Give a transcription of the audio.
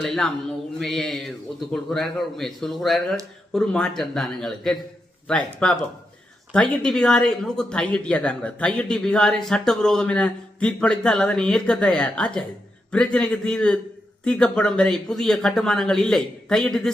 எல்லாம் உண்மையை ஒத்துக்கொள்கிறார்கள், உண்மையை சொல்கிறார்கள். ஒரு மாற்றம் தான் எங்களுக்கு. ரைட், பார்ப்போம். தையிட்டி விகாரை முழுக்க தையிட்டியா தாங்க. தையிட்டி விகாரை சட்டவிரோதம் என தீர்ப்பளித்தால் அதனை ஏற்க தயார். ஆச்சா, பிரச்சனைக்கு தீர்வு தீர்க்கப்படும் வரை புதிய கட்டுமானங்கள் இல்லை. தையிட்டி.